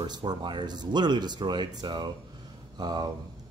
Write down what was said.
Fort Myers is literally destroyed, so.